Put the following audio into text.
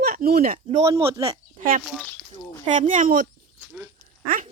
อะนู่นเนี่ยโดนหมดแหละ แถบเนี่ยหมด ฮะ